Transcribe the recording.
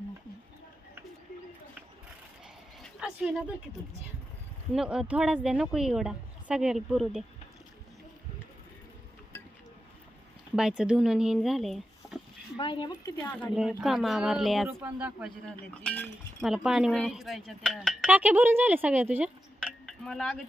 अश्विना बरं की तुमच्या. न थोडाच द्या, नको एवढा, सगळ्याला पुरू द्या. बायचं धुणं हेन झालंय. बाहेर बघ किती आघाडी. लय काम आवरले आज. पण दाखवायची राहिले ती. मला पाणी मार. टाके भरून झाले सगळ्या तुझ्या. मला अगं.